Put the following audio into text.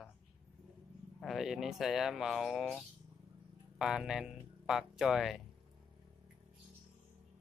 Hari ini saya mau panen pakcoy.